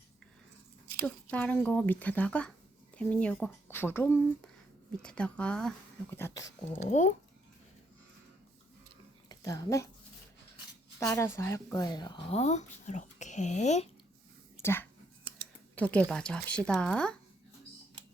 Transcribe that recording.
또 다른 거 밑에다가 태민이 이거 구름 밑에다가 여기다 두고, 그 다음에 따라서 할 거예요. 이렇게. 자, 두 개 마저 합시다.